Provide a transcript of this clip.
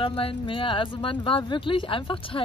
Mein Meer. Also man war wirklich einfach Teil.